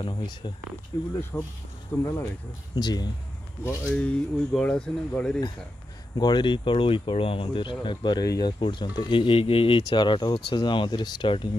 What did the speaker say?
হয়েছে। এগুলো সব তোমরা লাগাইছো? জি। এই ওই গড় আছে না, গড়ের এই পাড়, গড়ের এই পাড় ওই পাড়ও আমাদের একবারে এই পর্যন্ত। এই এই এই চারাটা হচ্ছে যে আমাদের স্টার্টিং।